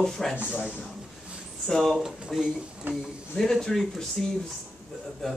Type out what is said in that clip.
Friends right now. So the military perceives the